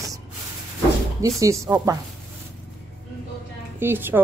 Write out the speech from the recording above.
This is okpa. Each.